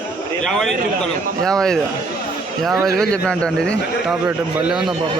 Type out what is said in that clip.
55 చెప్తాను. 55, 55,000 చెప్పినట్టండి. ఇది top rate. భలే ఉందా బాబు.